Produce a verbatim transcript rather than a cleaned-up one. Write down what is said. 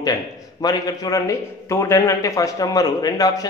Ten. మరి ఇక్కడ చూడండి, టూ టెన్ అంటే ఫస్ట్ నెంబరు రెండు ఆప్షన్.